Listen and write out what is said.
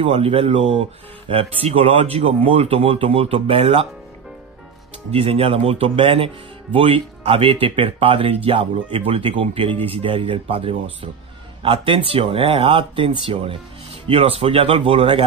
A livello psicologico, molto molto molto bella, disegnata molto bene. Voi avete per padre il diavolo e volete compiere i desideri del padre vostro. Attenzione, attenzione. Io l'ho sfogliato al volo, ragazzi.